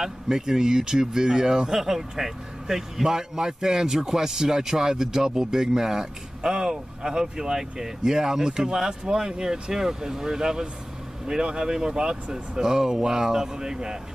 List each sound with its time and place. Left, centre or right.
0.0 s speech: centre